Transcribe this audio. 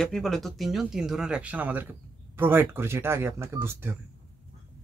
আপনি বলেন তো তিনজন তিন ধরনের অ্যাকশন আমাদেরকে প্রোভাইড করেছে, এটা আগে আপনাকে বুঝতে হবে।